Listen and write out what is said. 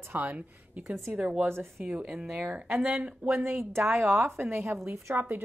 Ton. You can see there was a few in there. And then when they die off and they have leaf drop, they